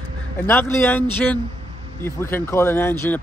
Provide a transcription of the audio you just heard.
An ugly engine, if we can call an engine a